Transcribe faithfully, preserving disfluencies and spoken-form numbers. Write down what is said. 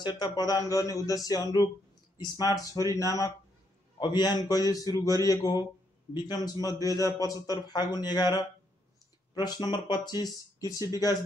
साक्षरता प्रदान गर्ने उद्देश्य अनुरूप स्मार्ट छोरी नामक अभियान कहिले सुरु गरिएको हो? विक्रम सम्वत दुई हजार पचहत्तर फागुन एघार। प्रश्न नम्बर पच्चिस, कृषि विकास।